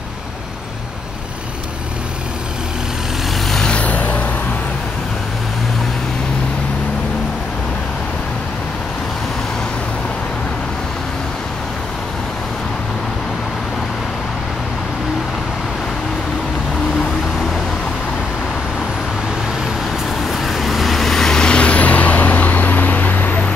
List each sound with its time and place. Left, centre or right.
3.6 s vehicle: left
20.2 s vehicle: centre; by 23.5 s left